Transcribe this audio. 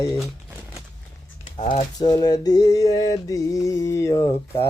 আঁচল দিয়ে দিও।